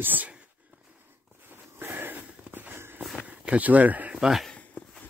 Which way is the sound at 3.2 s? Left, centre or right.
Right.